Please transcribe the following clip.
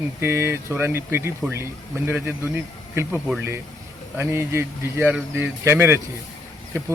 ते चोरांनी पेटी फोडली, मंदिराचे दोन्ही किल्प फोडले आणि जे DJR जे कॅमेऱ्याचे ते.